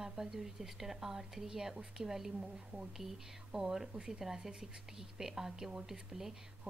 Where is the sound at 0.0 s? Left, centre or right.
Centre.